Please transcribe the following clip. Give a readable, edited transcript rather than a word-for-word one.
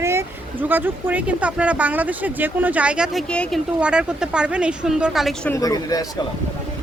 যোগাযোগ করে কিন্তু আপনারা বাংলাদেশের যে কোনো জায়গা থেকে কিন্তু অর্ডার করতে পারবেন এই সুন্দর কালেকশনগুলো। দেখেন, এটা অ্যাশ কালার।